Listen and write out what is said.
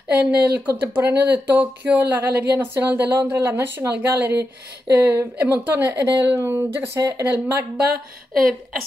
En el Contemporáneo de Tokio, la Galería Nacional de Londres, la National Gallery, en montones, en el, yo qué sé, en el MACBA. Es